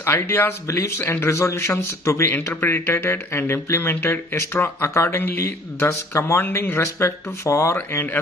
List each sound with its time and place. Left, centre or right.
0.0 s speech: left
6.4 s speech: left